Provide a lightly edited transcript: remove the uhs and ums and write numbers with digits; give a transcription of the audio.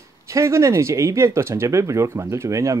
최근에는 이제 AB액도 전자밸브를 이렇게 만들죠. 왜냐하면